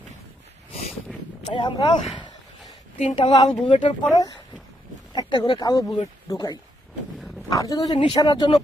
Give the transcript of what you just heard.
তাই আমরা তিনটা লাল বুলেটের পরে একটা করে কালো বুলেট ঢুকাই। আর যদি ওই যে নিশানার জন্য।